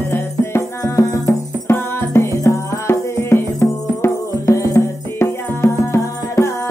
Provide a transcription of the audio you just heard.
रसना राधे राधे बोल रसिया।